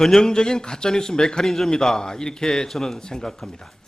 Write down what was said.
전형적인 가짜뉴스 메커니즘이다. 이렇게 저는 생각합니다.